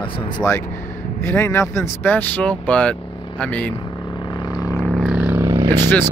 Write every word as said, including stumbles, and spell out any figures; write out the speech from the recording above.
My son's like, it ain't nothing special, but I mean, it's just